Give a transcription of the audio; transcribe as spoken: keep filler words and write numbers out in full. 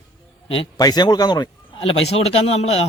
ഏ? പൈസയും കൊടുക്കാന്ന് പറഞ്ഞു. അല്ല, പൈസ കൊടുക്കാന്ന് നമ്മൾ.